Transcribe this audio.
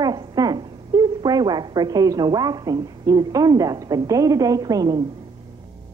Fresh scent. Use spray wax for occasional waxing. Use Endust for day-to-day cleaning.